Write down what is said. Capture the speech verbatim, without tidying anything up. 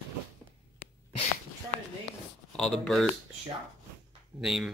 I'm trying to name All the Bert shop. Name.